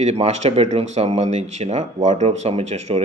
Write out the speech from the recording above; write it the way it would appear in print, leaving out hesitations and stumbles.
ఇది మాస్టర్ బెడ్రూమ్కి సంబంధించిన వార్డ్రోబ్ సంబంధించిన స్టోరేజ్.